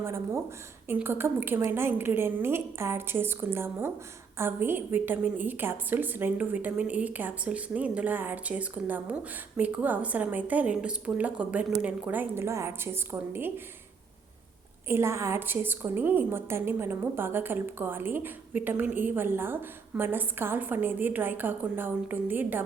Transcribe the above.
మనము ఇంకొక ముఖ్యమైన ఇంగ్రీడియంట్ని యాడ్ చేసుకుందాము. అవి vitamin E capsules. 2 vitamin E క్యాప్సూల్స్ని ఇందులో యాడ్ చేసుకుందాము. మీకు అవసరమైతే 2 స్పూన్ల కొబ్బరి నూనెను కూడా ఇందులో యాడ్ చేసుకోండి. ఇలా యాడ్ చేసుకొని మొత్తాన్ని మనము బాగా కలుపుకోవాలి. విటమిన్ ఈ వల్ల మన స్కాల్ఫ్ అనేది డ్రై కాకుండా ఉంటుంది.